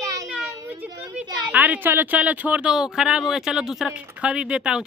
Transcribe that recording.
मुझको भी चाहिए। अरे चलो चलो छोड़ दो, खराब हो गया, चलो दूसरा खरीद देता हूँ।